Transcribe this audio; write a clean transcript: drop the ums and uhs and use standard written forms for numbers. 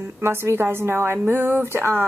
Most of you guys know I moved.